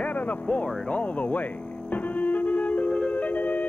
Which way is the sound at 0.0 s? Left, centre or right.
Left.